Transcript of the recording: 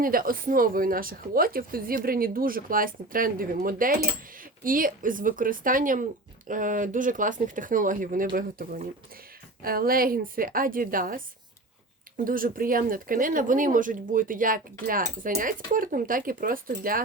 Йде основою наших лотів. Тут зібрані дуже класні трендові моделі і з використанням дуже класних технологій вони виготовлені. Легінси Adidas. Дуже приємна тканина. Вони можуть бути як для занять спортом, так і просто для